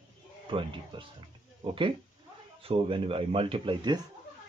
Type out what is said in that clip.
20%. Okay, so when I multiply this,